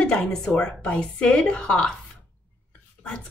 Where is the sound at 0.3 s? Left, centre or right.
Centre.